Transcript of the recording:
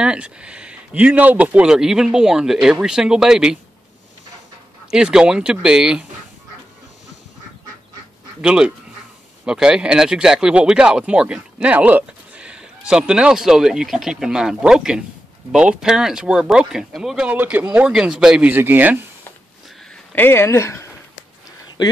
Parents, you know before they're even born that every single baby is going to be dilute. Okay, and that's exactly what we got with Morgan. Now look, something else though that you can keep in mind. Broken. Both parents were broken. And we're going to look at Morgan's babies again. And look